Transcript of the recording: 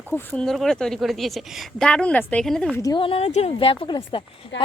খুব সুন্দর করে তৈরি করে দিয়েছে, দারুণ রাস্তা। এখানে তো ভিডিও বানানোর জন্য ব্যাপক রাস্তা।